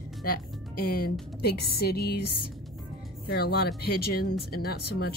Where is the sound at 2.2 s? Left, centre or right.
Left.